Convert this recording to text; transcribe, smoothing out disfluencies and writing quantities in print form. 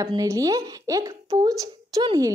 अपने लिए एक पूंछ चुन ही।